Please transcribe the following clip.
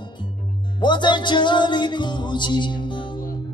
我在这里哭泣。